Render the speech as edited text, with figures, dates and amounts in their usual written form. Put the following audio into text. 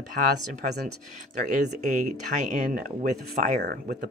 Past and present, there is a tie-in with fire, with the